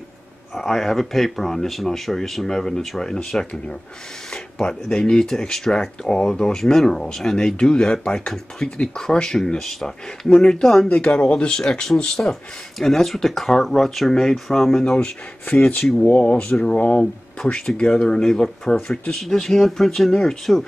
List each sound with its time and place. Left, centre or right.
0.6 s speech: centre
3.3 s speech: left
10.9 s speech: left; by 18.8 s centre
18.8 s speech: left; by 20.6 s centre